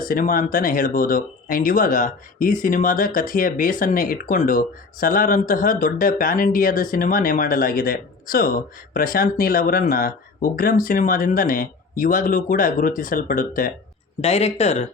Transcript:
Cinema ಅಂತಲೇ ಹೇಳ್ಬೋದು. And ಇವಾಗ ಈ ಸಿನಿಮಾದ ಕಥೆಯ ಬೇಸನ್ನೇ ಇಟ್ಕೊಂಡು ಸಲಾರಂತಹ ದೊಡ್ಡ ಪ್ಯಾನ್ ಇಂಡಿಯಾದ ಸಿನಿಮಾನೇ ಮಾಡಲಾಗಿದೆ. ಸೊ ಪ್ರಶಾಂತ್ ನೀಲ್ ಅವರನ್ನು ಉಗ್ರಂ ಸಿನಿಮಾದಿಂದನೇ ಇವಾಗಲೂ ಕೂಡ ಗುರುತಿಸಲ್ಪಡುತ್ತೆ. ಡೈರೆಕ್ಟರ್.